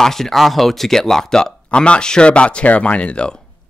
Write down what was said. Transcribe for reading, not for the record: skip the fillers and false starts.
Sebastian Aho to get locked up. I'm not sure about Teravainen though.